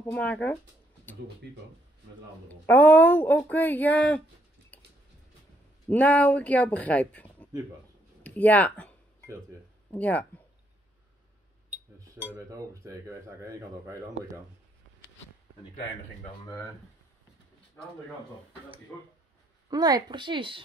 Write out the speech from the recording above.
Maken. Maar zonder Pipo, met een andere hond. Oh, oké, ja. Nou, ik jou begrijp. Nu pas. Ja. Scheelt weer. Ja. Dus bij het oversteken, wij staken de ene kant op, wij de andere kant. En die kleine ging dan de andere kant op. Dat is niet goed. Nee, precies.